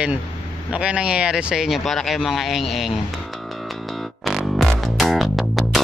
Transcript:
Ano kaya nangyayari sa inyo para kayo mga eng-eng?